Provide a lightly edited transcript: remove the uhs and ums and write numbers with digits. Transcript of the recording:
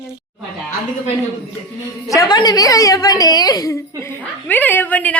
చెప్పండి, మీరే చెప్పండి, మీరే చెప్పండి.